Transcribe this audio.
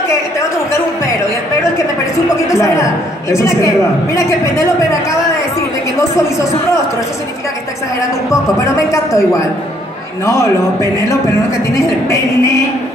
Tengo que buscar un pero, y el pero es que me pareció un poquito exagerada. Y mira Eso sí es verdad. Mira que Penélope me acaba de decir de que no suavizó su rostro, eso significa que está exagerando un poco, pero me encantó igual. No, lo Penélope no, que tiene es el pene.